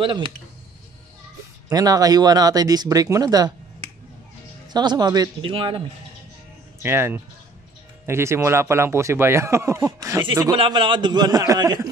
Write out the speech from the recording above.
Alam eh. Ngayon, nakakahiwa na ata yung disc brake mo na da. Saan ka sumabit? Hindi ko nga alam eh. Ayan. Nagsisimula pa lang po si Bayaw. Nagsisimula pa lang ako, duguan na agad.